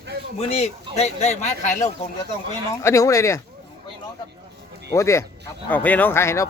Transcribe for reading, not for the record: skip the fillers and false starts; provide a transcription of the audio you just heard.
มื้อนี้ได้ไม้ขายแล้วผมจะต้องไปน้อง อันนี้ของอะไรเนี่ย ไปน้องครับ โอ้เตี๋ยเอาพญาน้องขายให้แล้ว